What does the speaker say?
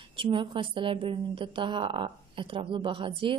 Kimyəvi xassələr bölümündə daha ətraflı baxacağıq.